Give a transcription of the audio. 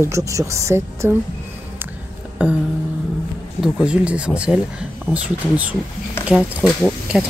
7 jours sur 7. Donc aux huiles essentielles. Ensuite en dessous, 4,99